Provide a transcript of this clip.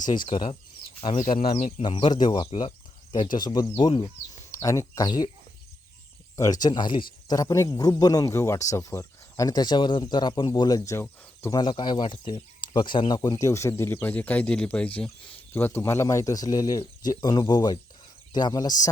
Message करा. आम्ही त्यांना नंबर देऊ आपला, त्यांच्यासोबत बोलू आणि काही अडचण आलीच तर आपण एक ग्रुप बनवून घेऊ व्हॉट्सअपवर आणि त्याच्यावर नंतर आपण बोलत जाऊ. तुम्हाला काय वाटते, पक्ष्यांना कोणती औषध दिली पाहिजे, काय दिली पाहिजे, किंवा तुम्हाला माहीत असलेले जे अनुभव आहेत ते आम्हाला.